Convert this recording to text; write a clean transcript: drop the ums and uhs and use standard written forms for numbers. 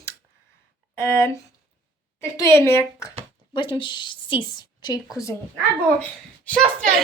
Traktuje mnie jak, bo jestem sis, czyli kuzyn. Albo siostra.